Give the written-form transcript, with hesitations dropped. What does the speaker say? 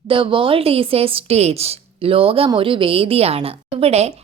The world is a stage. ലോകമൊരു വേദിയാണ്. ഇവിടെ.